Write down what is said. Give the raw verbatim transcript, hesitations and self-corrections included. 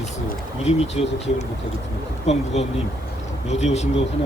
이름이 길어서 기억을 못하겠지만 국방부관님 여제 오신 거 환영.